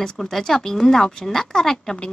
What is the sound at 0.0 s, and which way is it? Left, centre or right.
A woman's voice, centre.